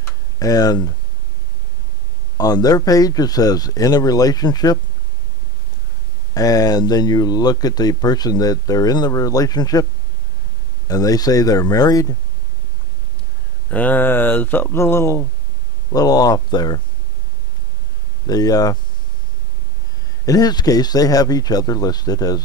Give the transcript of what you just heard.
And on their page it says in a relationship, and then you look at the person that they're in the relationship and they say they're married. Something's a little off there. In his case, they have each other listed as